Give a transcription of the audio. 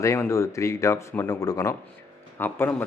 அதையும் வந்து ஒரு 3 ட்ராப்ஸ் மட்டும் கொடுக்கணும். அப்புறம்.